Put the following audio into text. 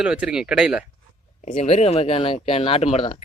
வச்சிருக்கீங்க கடையில்? வெறும் நாட்டு மாடு தான்.